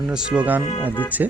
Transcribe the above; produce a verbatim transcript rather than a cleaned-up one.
Slogan দিচ্ছে।